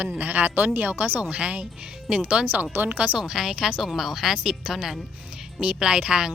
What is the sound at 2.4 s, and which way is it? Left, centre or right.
Speech, right.